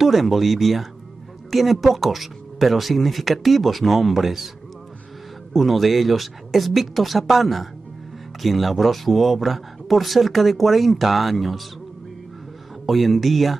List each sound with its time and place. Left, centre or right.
0.0 s speech: centre
5.5 s speech: centre
12.8 s speech: centre